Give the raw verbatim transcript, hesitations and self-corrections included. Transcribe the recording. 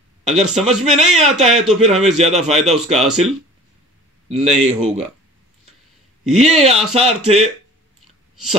अगर समझ में नहीं आता है तो फिर हमें ज़्यादा फ़ायदा उसका हासिल नहीं होगा। ये आसार थे।